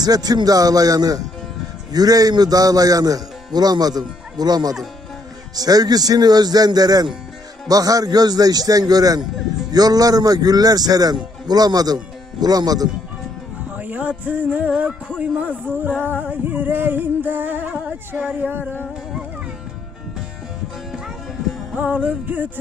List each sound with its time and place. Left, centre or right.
0.0 s a man's voice: right
7.7 s a man's voice: right
13.7 s a sound: right
15.2 s music: right
21.8 s music: right